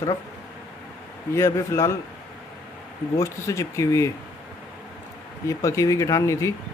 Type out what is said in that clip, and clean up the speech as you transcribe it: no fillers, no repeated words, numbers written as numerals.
तरफ। ये अभी फ़िलहाल गोश्त से चिपकी हुई है, ये पकी हुई गिठान नहीं थी।